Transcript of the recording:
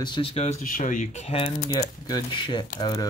This just goes to show you can get good shit out